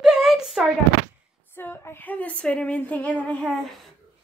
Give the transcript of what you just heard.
Bed. Sorry guys. So I have this Spider-Man thing, and then I have